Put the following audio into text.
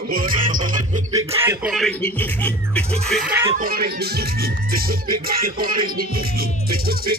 Big.